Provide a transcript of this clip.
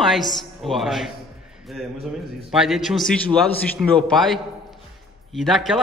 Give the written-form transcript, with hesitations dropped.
Mais, eu acho. Mais. É, mais ou menos isso. O pai dele tinha um sítio do lado do sítio do meu pai. E daquela